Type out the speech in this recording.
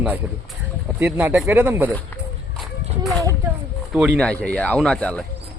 નાખ્યું તું. તે જ નાટક કર્યા હતા ને બધા તોડી નાખે યાર, આવું ના ચાલે.